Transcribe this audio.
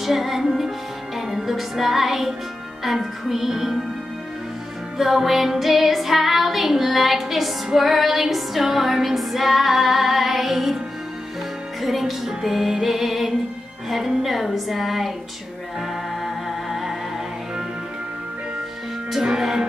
And it looks like I'm the queen. The wind is howling like this swirling storm inside. Couldn't keep it in, heaven knows I've tried. Don't let